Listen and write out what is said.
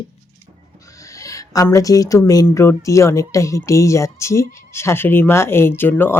আমরা যেহেতু main road দিয়ে অনেকটা হেঁটেই যাচ্ছি, শাশুড়ি মা এর জন্য।